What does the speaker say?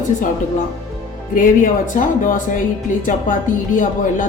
வச்சு சாப்பிட்டுக்கலாம். கிரேவியாக வச்சா தோசை, இட்லி, சப்பாத்தி, இடியாப்பம் எல்லா.